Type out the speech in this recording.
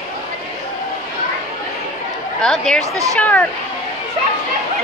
Oh, there's the shark.